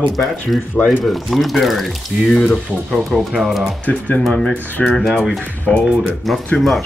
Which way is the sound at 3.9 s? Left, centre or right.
Left.